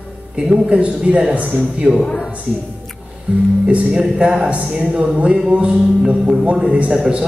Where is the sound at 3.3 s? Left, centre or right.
Right.